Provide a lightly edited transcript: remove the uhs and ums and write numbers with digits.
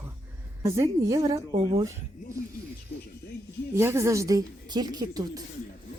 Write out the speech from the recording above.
Магазин Єврообувь. Як завжди, тільки тут.